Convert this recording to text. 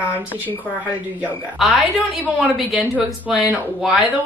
I'm teaching Cora how to do yoga. I don't even want to begin to explain why the